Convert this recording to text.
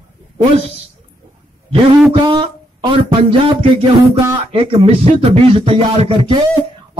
उस गेहूं का और पंजाब के गेहूं का एक मिश्रित बीज तैयार करके।